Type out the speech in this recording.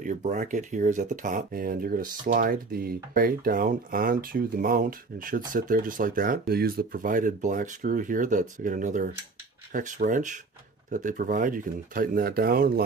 Your bracket here is at the top, and you're going to slide the tray down onto the mount and should sit there just like that. You'll use the provided black screw here. That's, you get another hex wrench that they provide. You can tighten that down and